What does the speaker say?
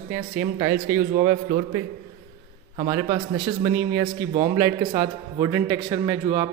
सकते हैं same tiles का यूज़ हुआ हुआ है फ्लोर पे। हमारे पास नशेस बनी हुई है इसकी वार्म लाइट के साथ वुडन टेक्सचर में, जो आप।